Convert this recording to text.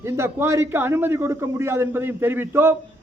இந்த குவாரிக்கு அனுமதி கொடுக்க முடியாது என்பதையும் தெரிவித்தோம்.